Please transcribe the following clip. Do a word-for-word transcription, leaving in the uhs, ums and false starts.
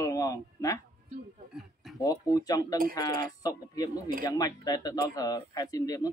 ហ្មងណា ព្រោះពូចង់ដឹងថាសុខភាពនោះវាយ៉ាងម៉េច តែទៅដល់ខេត្តសៀមរាបនោះ។